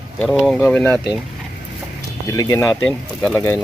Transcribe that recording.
Pero ang gawin natin, diligin natin pagkalagay.